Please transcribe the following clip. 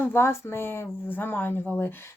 Вас не заманювали.